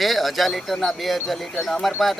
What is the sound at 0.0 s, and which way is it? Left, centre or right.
Speech, centre.